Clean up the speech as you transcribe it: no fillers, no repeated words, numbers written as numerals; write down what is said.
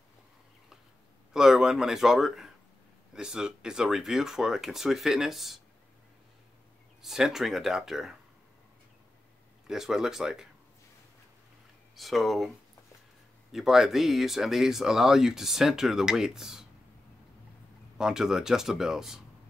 Hello everyone, my name is Robert. This is a review for a Kensui Fitness centering adapter. That's what it looks like. So you buy these, and these allow you to center the weights onto the adjustable.